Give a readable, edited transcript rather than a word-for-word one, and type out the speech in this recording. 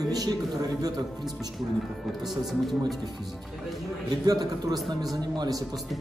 Вещей, которые ребята, в принципе, в школе не проходят, касается математики, физики. Ребята, которые с нами занимались и поступили.